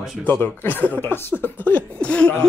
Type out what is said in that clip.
Dat ook. Dat is.